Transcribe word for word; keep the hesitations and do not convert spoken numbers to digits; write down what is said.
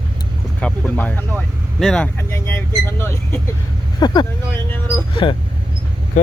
คนขับคนใหม่ คันหน่อย นี่นะ คันใหญ่ๆไปเจอคันหน่อย น้อยๆยังไงไม่รู้